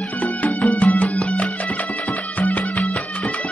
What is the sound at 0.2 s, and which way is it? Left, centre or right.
Music, left.